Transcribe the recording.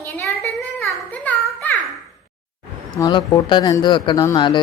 എങ്ങനെയുണ്ടെന്ന് നമുക്ക് നോക്കാം. മോളെ കൂട്ടാൻ എന്ത് വെക്കണമെന്ന്.